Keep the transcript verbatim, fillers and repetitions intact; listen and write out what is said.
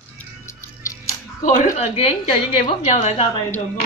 Cô rất là ghét chơi những game bóp nhau, tại sao? Tại vì thường cô.